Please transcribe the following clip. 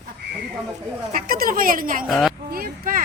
பக்கத்துல போய் எடுங்க அங்க. இப்ப.